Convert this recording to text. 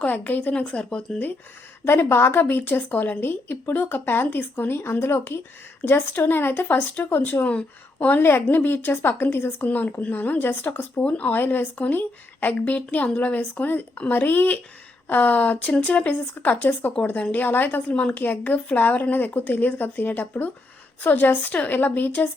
Egg అయితే నాకు సరిపోతుంది. దాన్ని బాగా బీట్ చేసుకోవాలండి. ఇప్పుడు ఒక ప్యాన్ తీసుకొని అందులోకి జస్ట్ నేనైతే ఫస్ట్ కొంచెం ఓన్లీ ఎగ్ని బీట్ చేసి పక్కన తీసేసుకుందాం అనుకుంటున్నాను. జస్ట్ ఒక స్పూన్ ఆయిల్ వేసుకొని ఎగ్ బీట్ని అందులో వేసుకొని మరీ చిన్న చిన్న పీసెస్గా కట్ చేసుకోకూడదండి. అలా అయితే అసలు మనకి ఎగ్ ఫ్లేవర్ అనేది ఎక్కువ తెలియదు కదా తినేటప్పుడు. సో జస్ట్ ఇలా బీట్ చేసి.